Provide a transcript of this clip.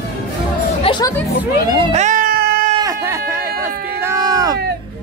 Er schaut den Stream! Hey, was geht ab?